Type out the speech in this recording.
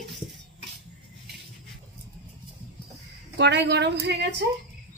কড়াই গরম হয়ে গেছে।